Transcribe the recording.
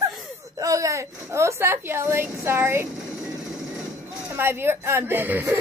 Okay, I will stop yelling. Sorry. To my viewer, I'm dead.